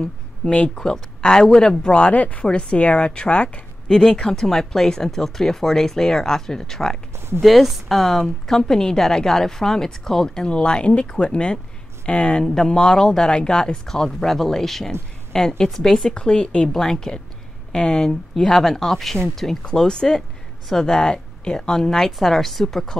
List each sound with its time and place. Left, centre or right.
0.7 s a woman's voice: centre
7.4 s a woman's voice: centre